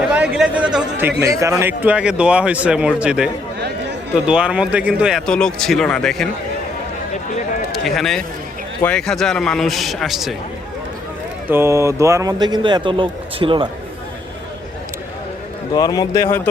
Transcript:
ঠিক নেই, কারণ একটু আগে দোয়া হয়েছে মসজিদে, তো দোয়ার মধ্যে কিন্তু এত লোক ছিল না। দেখেন এখানে কয়েক হাজার মানুষ আসছে, তো দোয়ার মধ্যে কিন্তু এত লোক ছিল না। দোয়ার মধ্যে হয়তো।